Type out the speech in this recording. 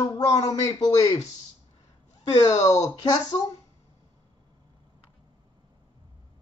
Toronto Maple Leafs, Phil Kessel.